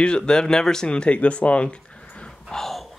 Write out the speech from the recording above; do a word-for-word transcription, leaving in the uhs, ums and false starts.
Usually, I've never seen them take this long. Oh,